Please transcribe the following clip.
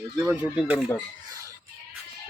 याची पण शूटिंग करून टाका.